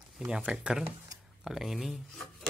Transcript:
Ini yang Faker, kalau yang ini.